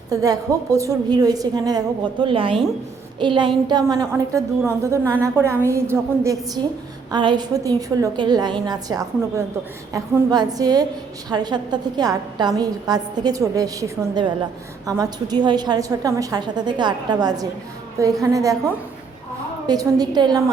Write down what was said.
তো দেখো প্রচুর ভিড় হয়েছে এখানে, দেখো কত লাইন। এই লাইনটা মানে অনেকটা দূর, অন্তত না না করে আমি যখন দেখছি 250-300 লোকের লাইন আছে এখনও পর্যন্ত। এখন বাজে 7:30 থেকে 8টা। আমি কাজ থেকে চলে এসেছি সন্ধেবেলা, আমার ছুটি হয় 6:30, আমার 7:30 থেকে 8টা বাজে। তো এখানে দেখো পেছন দিকটা এলাম।